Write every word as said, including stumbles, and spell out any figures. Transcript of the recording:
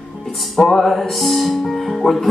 It's us or